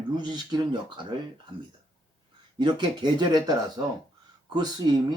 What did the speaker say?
유지시키는 역할을 합니다. 이렇게 계절에 따라서 그 쓰임이.